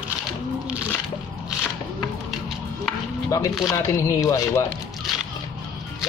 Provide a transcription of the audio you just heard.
Bakit po natin hinihiwa-hiwa?